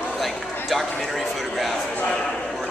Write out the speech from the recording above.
Like documentary photograph or